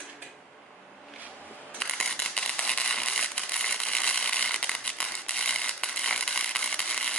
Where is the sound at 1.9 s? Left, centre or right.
Centre.